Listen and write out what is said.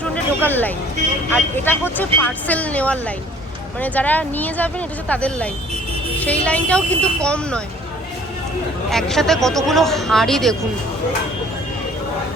রেস্টুরেন্টে ঢোকার লাইন, আর এটা হচ্ছে পার্সেল নেওয়ার লাইন, মানে যারা নিয়ে যাবেন এটা হচ্ছে তাদের লাইন। সেই লাইনটাও কিন্তু কম নয়। একসাথে কতগুলো হাঁড়ি দেখুন।